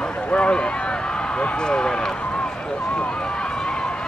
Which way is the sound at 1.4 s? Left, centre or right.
Centre.